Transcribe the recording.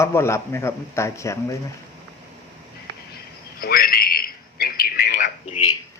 อนบ่หลับไหมครับ มันตาแข็งเลยไหม โอ้ย อันนี้ยังกินยังหลับดี